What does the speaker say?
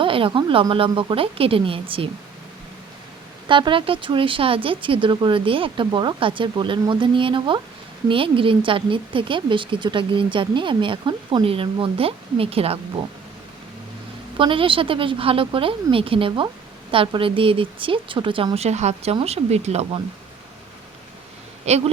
এরকম লম্বা লম্বা করে কেটে নিয়েছি। তারপর একটা ছুরির সাহায্যে ছিদ্র করে দিয়ে একটা বড় কাচের বোলের মধ্যে নিয়ে নেব। নিয়ে গ্রিন চাটনির থেকে বেশ কিছুটা গ্রিন চাটনি আমি এখন পনিরের মধ্যে মেখে রাখবো। পনিরের সাথে বেশ ভালো করে মেখে নেব। তারপরে দিয়ে দিচ্ছি ছোটো চামচের হাফ চামচ বিট লবণ। এগুলো।